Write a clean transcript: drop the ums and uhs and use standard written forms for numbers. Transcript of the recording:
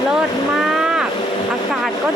เลิศมาก อากาศก็